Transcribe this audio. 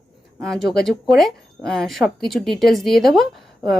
যোগাযোগ করে সব কিছু ডিটেলস দিয়ে দেবো।